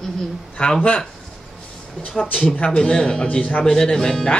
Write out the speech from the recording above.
ถามว่า ชอบ G sharp minor เอา G sharp minor ได้ไหมได